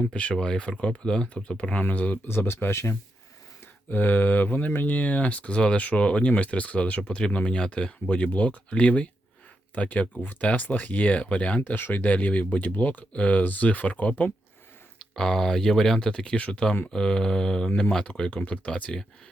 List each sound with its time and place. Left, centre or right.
0.0 s speech: left
1.7 s speech: left
2.2 s speech: left
3.8 s speech: left
11.6 s speech: left
15.1 s speech: centre